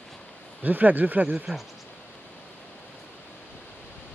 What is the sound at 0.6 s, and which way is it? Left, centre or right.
Speech, right.